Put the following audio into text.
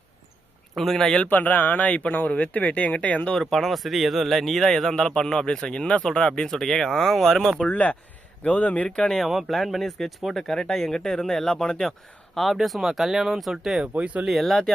உனக்கு நான் ஹெல்ப் பண்ணுறேன். ஆனால் இப்போ நான் ஒரு வெத்து வெட்டு, என்கிட்ட எந்த ஒரு பண வசதி எதுவும் இல்லை, நீ தான் எதாக இருந்தாலும் பண்ணணும் அப்படின்னு சொல்லி. என்ன சொல்கிற அப்படின்னு சொல்லிட்டு கேட்க, வருமா புள்ள கௌதம் இருக்கானே, அவன் பிளான் பண்ணி ஸ்கெட்ச் போட்டு கரெக்டாக என்கிட்ட இருந்த எல்லா பணத்தையும் அப்படியே சும்மா கல்யாணம்னு சொல்லிட்டு போய் சொல்லி எல்லாத்தையும்.